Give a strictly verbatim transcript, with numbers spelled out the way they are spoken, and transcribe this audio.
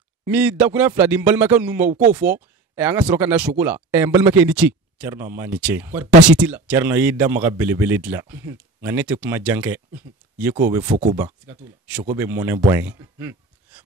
N bɛ dakuruɲɛ fila di n balimakɛ ninnu ma, u k'o fɔ, an ka sɔrɔ ka na soko la. N balimakɛ, i ni ce. Thierno, ma ni ce. Kɔri baasi t'i la? Thierno, y'i da maga belebele de la, nka ne tɛ kuma jan kɛ. I ye ko bɛ fɔ ko ban, soko bɛ mɔnɛ bɔ an ye.